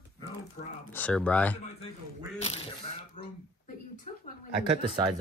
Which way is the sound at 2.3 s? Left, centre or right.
Centre.